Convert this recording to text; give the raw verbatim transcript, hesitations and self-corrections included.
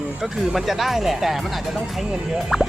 ก็คือมันจะได้แหละ แต่มันอาจจะต้องใช้เงินเยอะ